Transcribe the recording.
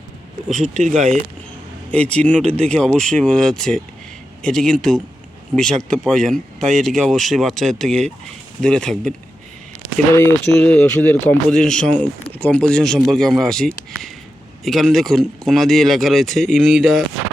ওষুধটির গায়ে এই চিহ্নটি দেখে অবশ্যই বোঝা যাচ্ছে এটি কিন্তু বিষাক্ত পয়জন, তাই এটিকে অবশ্যই বাচ্চাদের থেকে দূরে থাকবেন। এবার এই ওষুধের কম্পোজিশন সম্পর্কে আমরা আসি। এখানে দেখুন কোনা দিয়ে লেখা রয়েছে ইমিডা।